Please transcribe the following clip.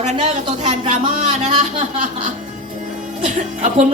Runner กับตัวแทนดราม่านะคะ ขอบคุณ